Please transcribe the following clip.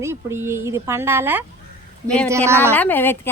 ఇప్పుడు ఇది పండాల, మేము తినాలా, మేము.